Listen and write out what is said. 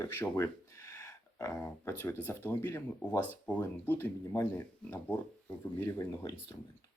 Якщо ви працюєте з автомобілями, у вас повинен бути мінімальний набор вимірювального інструменту.